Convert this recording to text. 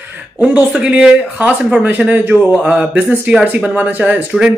उन दोस्तों के लिए खास इंफॉर्मेशन है जो बिजनेस TRC बनवाना चाहे, स्टूडेंट।